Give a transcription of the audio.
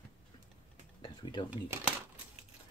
because we don't need it.